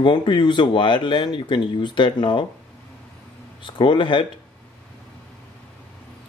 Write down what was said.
You want to use a wired LAN, you can use that now. Scroll ahead.